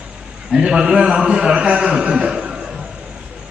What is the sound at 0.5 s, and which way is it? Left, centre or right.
A man's voice, centre.